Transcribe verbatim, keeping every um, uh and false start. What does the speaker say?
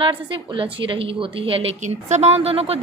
से सिर्फ उलझ ही रही होती है। लेकिन सबा उन दोनों को।